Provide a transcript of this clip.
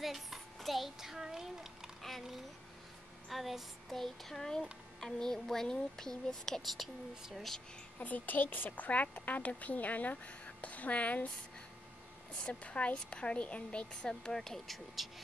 His daytime Emmy winning PBS Kids TV series as he takes a crack at the piano, plans a surprise party, and bakes a birthday treat.